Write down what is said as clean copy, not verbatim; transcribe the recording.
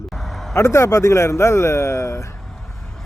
அடுத்தா பார்த்தீங்களா இருந்தால்.